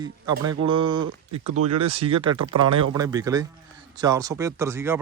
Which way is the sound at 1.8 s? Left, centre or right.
Centre.